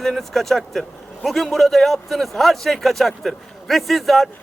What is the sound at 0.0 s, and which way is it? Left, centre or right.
A man's voice, centre.